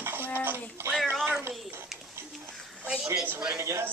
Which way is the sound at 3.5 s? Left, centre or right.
Right.